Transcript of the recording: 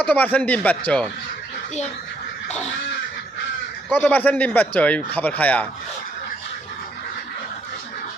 কত পার্সেন্ট ডিম পাচ্ছ? কত পার্সেন্ট ডিম পাচ্ছ এই খাবার খায়া?